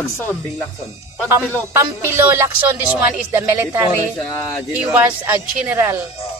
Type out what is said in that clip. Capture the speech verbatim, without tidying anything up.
Ping Lacson. Pam- Panfilo Lacson, this one is the military. Before is, uh, general. He was a general.